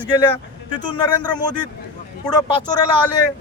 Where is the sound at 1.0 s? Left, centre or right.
Centre.